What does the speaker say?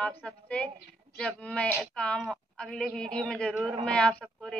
आप सबसे जब मैं काम अगले वीडियो में ज़रूर मैं आप सबको।